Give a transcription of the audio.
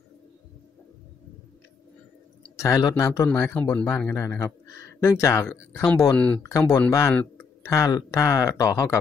ใช้รดน้ำต้นไม้ข้างบนบ้านก็ได้นะครับ เนื่องจากข้างบนบ้านถ้าต่อเข้ากับ